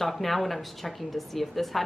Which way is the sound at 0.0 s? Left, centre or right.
Centre.